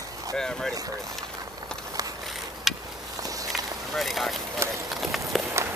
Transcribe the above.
Okay, I'm ready for you. I'm ready, hockey player.